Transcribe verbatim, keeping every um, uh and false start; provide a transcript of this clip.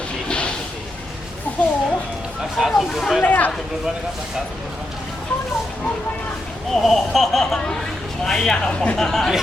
โอ้โห รักษาสมดุลไว้รักษาสมดุลไว้นะครับรักษาสมดุลไว้ โอ้โห ไม้ยาวมาก